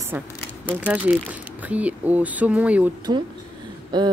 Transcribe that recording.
Donc là, j'ai pris au saumon et au thon.